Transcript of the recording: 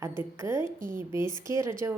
ಅದಕ್ಕೆ ಈ ಬೇಸಿಗೆ ರಜೆ.